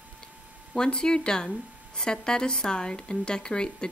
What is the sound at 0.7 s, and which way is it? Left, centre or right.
A woman's voice, centre.